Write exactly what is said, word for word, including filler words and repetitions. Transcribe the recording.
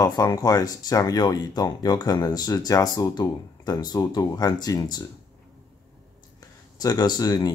方块向右移动，有可能是加速度、等速度和静止。这个是你。